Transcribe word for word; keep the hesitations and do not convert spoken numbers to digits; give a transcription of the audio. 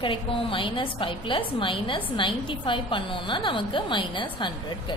கிடைக்கும்? Minus five plus minus ninety five பண்ணோம்னா நமக்கு மைனஸ் ஹண்ட்ரட்.